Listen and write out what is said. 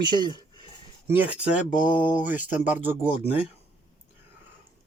Mi się nie chce, bo jestem bardzo głodny.